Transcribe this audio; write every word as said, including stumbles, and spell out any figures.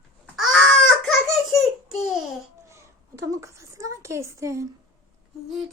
Aa, kaka çıktı. Adamın kafasını mı kestin? Ne?